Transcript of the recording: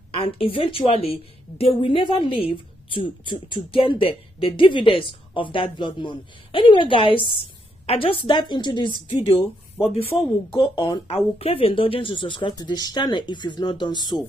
And eventually, they will never live to gain the dividends of that blood money. Anyway, guys, I just dive into this video, but before we go on, I will crave your indulgence to subscribe to this channel if you've not done so.